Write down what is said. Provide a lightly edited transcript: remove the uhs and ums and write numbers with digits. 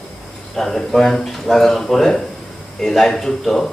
Target point লাগানোর পরে এই লাইটযুক্ত।